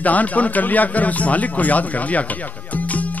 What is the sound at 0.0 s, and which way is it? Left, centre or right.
Speech, left.